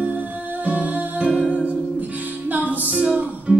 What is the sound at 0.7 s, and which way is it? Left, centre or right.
Music, right.